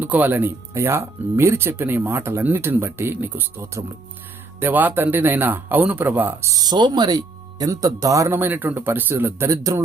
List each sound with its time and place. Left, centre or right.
0.0 s speech: right
0.7 s speech: right
6.4 s speech: right
6.7 s speech: right
7.7 s speech: right
8.4 s speech: right